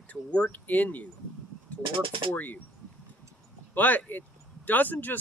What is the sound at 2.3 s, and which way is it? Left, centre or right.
Speech, left.